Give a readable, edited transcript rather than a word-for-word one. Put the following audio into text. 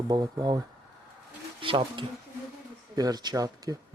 Балаклави, шапки, перчатки.